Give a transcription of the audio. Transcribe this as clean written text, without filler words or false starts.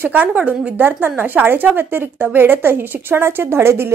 शिक्षकांकडून विद्यार्थ्यांना शाळेच्या व्यतिरिक्त वेळेतही शिक्षणाचे धडे दिले.